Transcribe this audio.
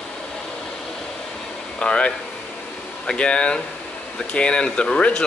Alright, again, the K&N, the original.